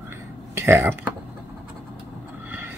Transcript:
Cap.